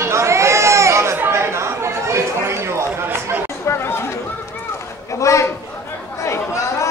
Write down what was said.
Not a banner between your eyes. Not a single. Come on. Hey.